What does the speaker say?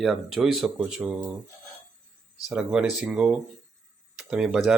આપ જોઈ શકો છો સરગવાની સિંગો તમે બજાર.